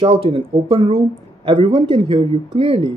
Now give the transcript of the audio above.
Shout in an open room, everyone can hear you clearly.